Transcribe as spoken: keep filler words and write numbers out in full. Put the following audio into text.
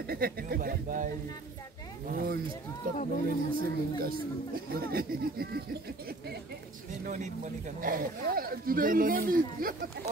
You bye bye. Oh, is to talk no when you say Monica. No need Monica, no need. Today no need.